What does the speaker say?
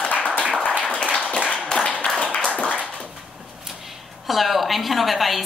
Hello, I'm Genoveva.